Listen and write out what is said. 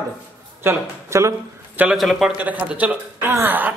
चलो चलो चलो चलो, पढ़ के दिखा दो, चलो।